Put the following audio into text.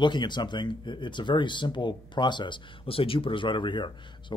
Looking at something, it's a very simple process. Let's say Jupiter's right over here. So